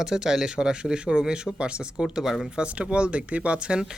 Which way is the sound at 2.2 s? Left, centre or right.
Centre.